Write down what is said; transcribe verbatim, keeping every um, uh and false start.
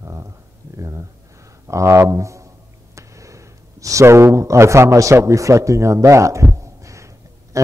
Uh, you know. Um, so I found myself reflecting on that.